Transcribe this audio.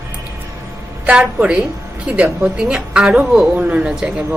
তারপরে কি দেখো, তিনি আরো অন্যান্য জায়গায়।